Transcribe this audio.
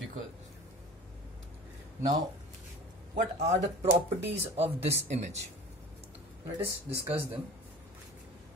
Because now, what are the properties of this image? Let us discuss them.